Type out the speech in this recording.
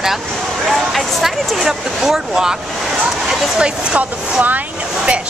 And I decided to hit up the boardwalk at this place. It's called the Flying Fish.